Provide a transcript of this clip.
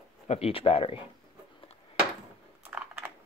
of each battery.